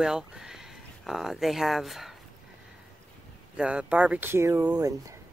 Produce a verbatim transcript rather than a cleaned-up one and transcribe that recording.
Will. Uh, they have the barbecue and